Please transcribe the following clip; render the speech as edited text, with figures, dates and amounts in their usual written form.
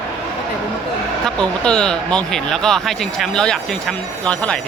แล้วแต่โปรโมเตอร์ ถ้าโปรโมเตอร์มองเห็นแล้วก็ให้ชิงแชมป์แล้วอยากชิงแชมป์ร้อยเท่าไหร่